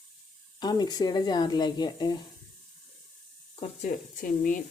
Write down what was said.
ആ മിക്സിയുടെ ജാറിലേക്ക് കുറച്ച് ചെമ്മീൻ.